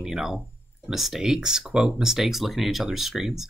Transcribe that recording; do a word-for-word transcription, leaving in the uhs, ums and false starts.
You know, mistakes, quote, mistakes, looking at each other's screens.